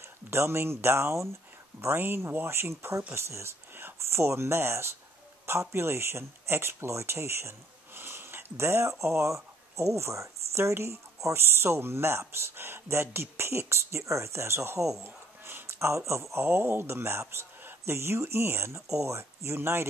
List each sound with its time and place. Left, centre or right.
0.0 s speech: right
2.0 s speech: right
3.2 s speech: right
3.7 s speech: right
15.0 s a sound: right
15.8 s speech: right